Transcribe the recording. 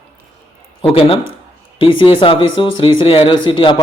ఓకేనా? TCS office, Sri Sri Aerocity.